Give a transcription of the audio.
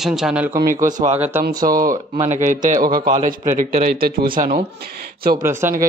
ఛానల్కు మీకు స్వాగతం. సో మనకైతే ఒక కాలేజ్ ప్రెడిక్టర్ అయితే చూశాను. సో ప్రస్తుతానికి.